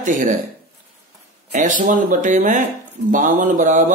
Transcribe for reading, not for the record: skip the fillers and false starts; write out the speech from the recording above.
13, S1 बटे में 52 बराबर।